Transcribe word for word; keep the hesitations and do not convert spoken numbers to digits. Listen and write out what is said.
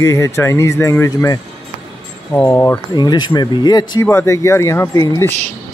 गई है Chinese language में और इंग्लिश में भी। ये अच्छी बात है कि यार यहाँ पे इंग्लिश।